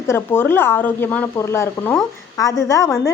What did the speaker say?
இருக்கிற பொருள் ஆரோக்கியமான பொருளாக இருக்கணும். அதுதான் வந்து.